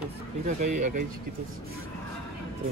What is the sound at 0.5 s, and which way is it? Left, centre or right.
Speech, right.